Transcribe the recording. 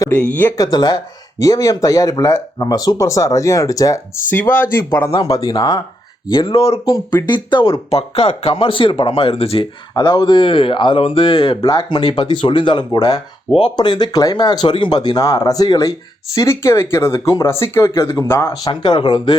இயக்கத்தில் ஏவிஎம் தயாரிப்பில் நம்ம சூப்பர் ஸ்டார் ரஜினி நடித்த சிவாஜி படம் தான் பார்த்தீங்கன்னா எல்லோருக்கும் பிடித்த ஒரு பக்கா கமர்ஷியல் படமாக இருந்துச்சு. அதாவது அதில் வந்து பிளாக் மணி பற்றி சொல்லியிருந்தாலும் கூட ஓப்பனிங் வந்து கிளைமேக்ஸ் வரைக்கும் பார்த்தீங்கன்னா ரசிகர்களை சிரிக்க வைக்கிறதுக்கும் ரசிக்க வைக்கிறதுக்கும் தான் சங்கர் அவர்கள் வந்து.